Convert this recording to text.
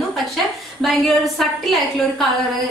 പക്ഷെ ഭയങ്കര ഒരു സട്ടിൽ ആയിട്ടുള്ള ഒരു കളർ.